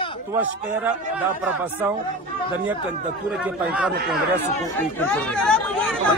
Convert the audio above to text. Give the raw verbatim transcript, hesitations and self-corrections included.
Estou à espera da aprovação da minha candidatura, que é para entrar no Congresso e concorrer.